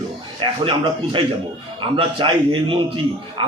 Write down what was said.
এখন আমরা কোথায় যাব? আমরা চাই রেলমন্ত্রী।